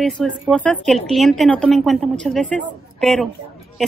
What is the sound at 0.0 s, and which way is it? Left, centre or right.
A woman's voice, centre.